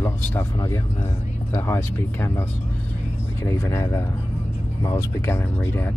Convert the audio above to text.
A lot of stuff when I get on the high-speed CANbus. We can even have a miles per gallon readout.